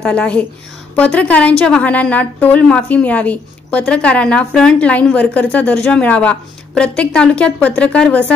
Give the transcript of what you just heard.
आला आहे. पत्रकारांच्या वाहनांना टोल माफी मिळावी, पत्रकारांना फ्रंट लाईन वर्करचा दर्जा मिळावा, प्रत्येक तालुक्यात पत्रकार वसा.